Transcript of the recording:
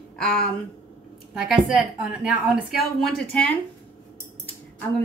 Like I said, now on a scale of 1 to 10, I'm going to